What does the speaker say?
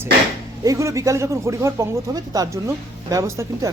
এইগুলো বিকালে যখন হরিহর পঙ্গত হবে তো তার জন্য ব্যবস্থা কিন্তু।